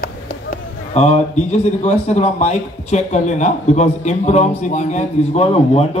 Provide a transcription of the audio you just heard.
DJ से request है, थोड़ा माइक चेक कर लेना because impromptu singing है। He's got a wonderful.